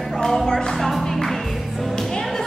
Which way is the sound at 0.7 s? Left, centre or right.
Centre.